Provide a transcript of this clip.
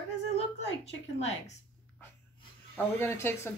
What does it look like, chicken legs? Are we going to take some